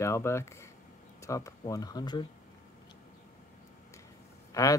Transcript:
Dalbec, top 100. Add